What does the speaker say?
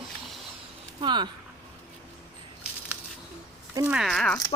ฮะ เป็นหมาเหรอ?